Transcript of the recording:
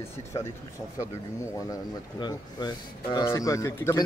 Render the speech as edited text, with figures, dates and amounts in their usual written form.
Essayer de faire des trucs sans faire de l'humour à la noix de coco. Ouais. Alors c'est quoi?